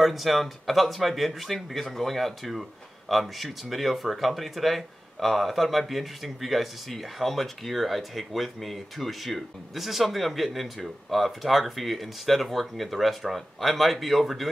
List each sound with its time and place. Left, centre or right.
0.0 s speech: centre